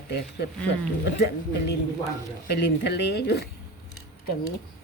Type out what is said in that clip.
แตกเฟือดๆอยู่ ไปเล่นทะเลอยู่ ก็มี